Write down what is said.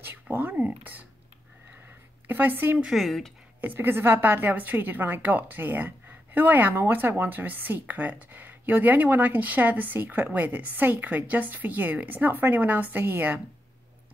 What do you want? If I seemed rude, it's because of how badly I was treated when I got here. Who I am and what I want are a secret. You're the only one I can share the secret with. It's sacred, just for you. It's not for anyone else to hear.